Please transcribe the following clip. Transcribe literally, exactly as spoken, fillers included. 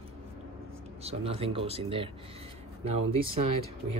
So nothing goes in there. Now on this side we have